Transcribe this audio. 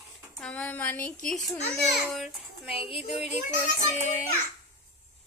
আমার মানি কি সুন্দর ম্যাগি তৈরি করছে।